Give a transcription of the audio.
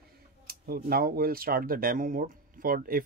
So now we'll start the demo mode. For if